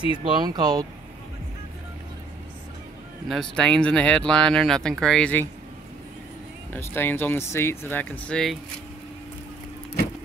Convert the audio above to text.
He's blowing cold. No stains in the headliner, nothing crazy. No stains on the seats that I can see.